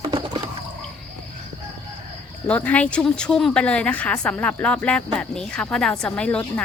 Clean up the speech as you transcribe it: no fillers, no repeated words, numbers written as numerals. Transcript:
ลดให้ชุ่มๆไปเลยนะคะสำหรับรอบแรกแบบนี้ค่ะเพราะดาวจะไม่ลด